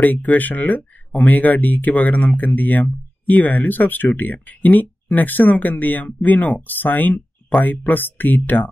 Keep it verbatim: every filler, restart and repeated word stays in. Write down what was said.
ഇവിടെ ഇക്വേഷനിൽ ഒമേഗ ഡിക്ക് പകരം നമുക്ക് എന്ത് ചെയ്യാം? ഈ വാല്യൂ സബ്സ്റ്റിറ്റ്യൂട്ട് ചെയ്യാം. ഇനി നെക്സ്റ്റ് നമുക്ക് എന്ത് ചെയ്യാം? We know sine pi plus theta.